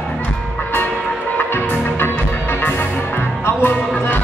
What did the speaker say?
I was a